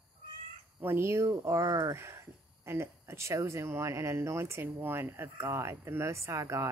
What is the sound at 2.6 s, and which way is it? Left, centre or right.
Speech, right.